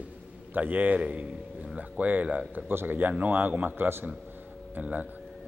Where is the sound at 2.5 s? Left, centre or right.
Right.